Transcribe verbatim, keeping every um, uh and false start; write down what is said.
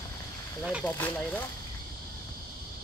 Eller ei babbyleira.